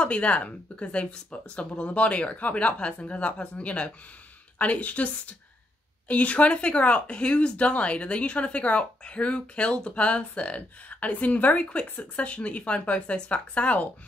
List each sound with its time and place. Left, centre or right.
0.0 s speech: left